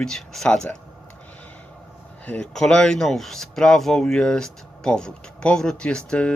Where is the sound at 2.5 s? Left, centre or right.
Centre.